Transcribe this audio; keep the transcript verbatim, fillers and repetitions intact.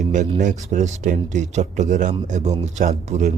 মেঘনা এক্সপ্রেস ট্রেনটি চট্টগ্রাম এবং চাঁদপুরের।